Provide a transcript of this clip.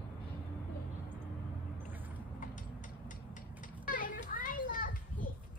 I love pink.